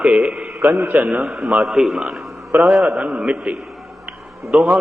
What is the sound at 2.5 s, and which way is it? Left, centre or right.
Speech, right.